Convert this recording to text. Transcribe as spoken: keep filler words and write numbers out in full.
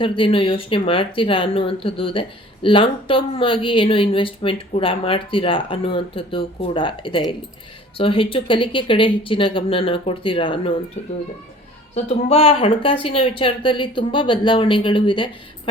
ಥರದ್ದೇನೋ ಯೋಚನೆ ಮಾಡ್ತೀರಾ ಅನ್ನುವಂಥದ್ದು ಇದೆ. ಲಾಂಗ್ ಟರ್ಮ್ ಆಗಿ ಏನೋ ಇನ್ವೆಸ್ಟ್ಮೆಂಟ್ ಕೂಡ ಮಾಡ್ತೀರಾ ಅನ್ನುವಂಥದ್ದು ಕೂಡ ಇದೆ ಇಲ್ಲಿ. ಸೊ ಹೆಚ್ಚು ಕಲಿಕೆ ಕಡೆ ಹೆಚ್ಚಿನ ಗಮನನ ಕೊಡ್ತೀರಾ ಅನ್ನುವಂಥದ್ದು ಇದೆ. ಸೊ ತುಂಬ ಹಣಕಾಸಿನ ವಿಚಾರದಲ್ಲಿ ತುಂಬ ಬದಲಾವಣೆಗಳು ಇದೆ.